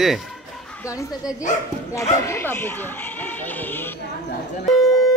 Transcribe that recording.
Ganesh ji, Raja ji, ବାବୁଜୀ।